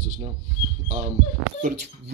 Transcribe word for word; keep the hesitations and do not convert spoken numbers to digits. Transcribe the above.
Us know. Um, but it's